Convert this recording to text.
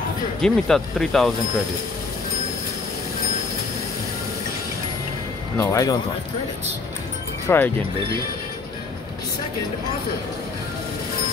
Give me that 3,000 credit. No, I don't want. Credits. Try again, baby. Second offer.